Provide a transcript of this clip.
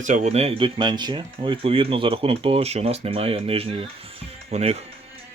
Вони йдуть менші, ну, відповідно, за рахунок того, що у нас немає нижньої у них.